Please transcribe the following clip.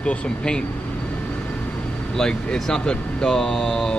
Still some paint. Like, it's not the